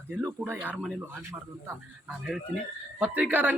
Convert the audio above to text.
ಅದೆಲ್ಲೂ ಕೂಡ ಯಾರ ಮನೇಲೂ ಆಗಬಾರ್ದು ಅಂತ ನಾನು ಹೇಳ್ತೀನಿ. ಪತ್ರಿಕಾ ರಂಗ.